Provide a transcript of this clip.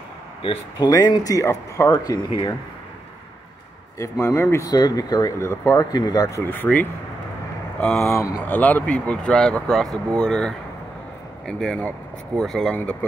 There's plenty of parking here. If my memory serves me correctly, the parking is actually free. A lot of people drive across the border and then, of course, along the